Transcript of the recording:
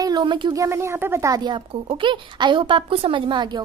लो में क्यों गया मैंने यहाँ पे बता दिया आपको। Okay, I hope आपको समझ में आ गया।